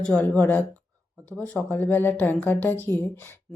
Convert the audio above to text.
জল ভরা অথবা সকালবেলা ট্যাঙ্কার ডাকিয়ে।